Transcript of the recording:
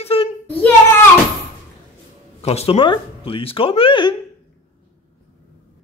Ethan? Yes! Customer, please come in.